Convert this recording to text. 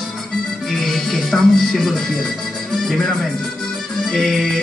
Que estamos siendo fieles, primeramente.